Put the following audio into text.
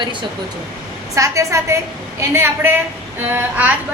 કરી શકો છો. સાથે સાથે એને આપણે આજ.